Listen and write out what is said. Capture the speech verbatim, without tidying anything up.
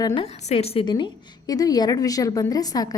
ಸೇರಿಸಿದ್ದೀನಿ. ಇದು ಎರಡು ವಿಷಲ್ ಬಂದರೆ ಸಾಕು.